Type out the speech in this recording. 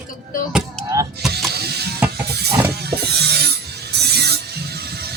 Tugtog. Ah.